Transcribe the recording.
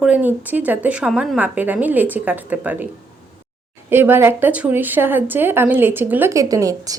করে নিচ্ছি যাতে সমান মাপের আমি লেচি কাটতে পারি। এবার একটা ছুরির সাহায্যে আমি লেচিগুলো কেটে নিচ্ছি।